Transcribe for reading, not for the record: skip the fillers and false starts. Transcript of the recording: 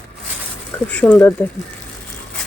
খুব সুন্দর দেখেন।